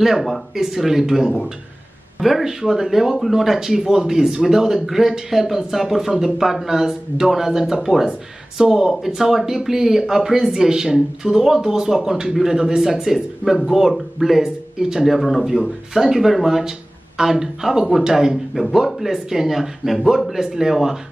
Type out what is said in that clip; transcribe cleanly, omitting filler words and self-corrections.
Lewa is really doing good. Very sure that Lewa could not achieve all this without the great help and support from the partners, donors and supporters. So it's our deeply appreciation to all those who have contributed to this success. May God bless each and every one of you. Thank you very much and have a good time. May God bless Kenya. May God bless Lewa.